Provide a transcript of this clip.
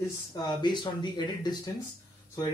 Is based on the edit distance. So